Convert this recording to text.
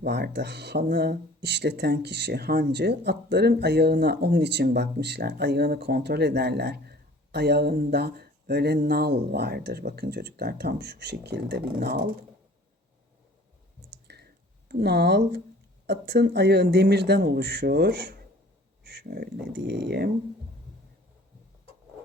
Vardı. Hanı işleten kişi, hancı, atların ayağına onun için bakmışlar. Ayağını kontrol ederler. Ayağında böyle nal vardır. Bakın çocuklar, tam şu şekilde bir nal. Bu nal atın ayağı demirden oluşur. Şöyle diyeyim.